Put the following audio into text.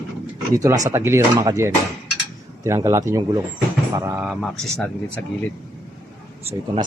Dito lang sa tagiliran, mga ka-GL. Yan. Tinanggal natin yung gulong para ma-access natin dito sa gilid. So ito na.